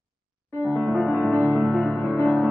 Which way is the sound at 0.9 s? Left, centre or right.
Centre.